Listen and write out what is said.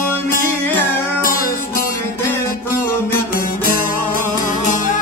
Mirë.